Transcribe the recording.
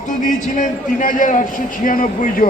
দিয়েছিলেন 3896 জন।